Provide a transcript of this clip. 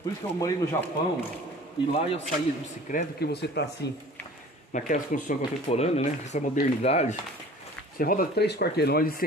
Por isso que eu morei no Japão e lá eu saía de bicicleta, porque você tá assim, naquelas construções contemporâneas, né? Essa modernidade. Você roda 3 quarteirões e você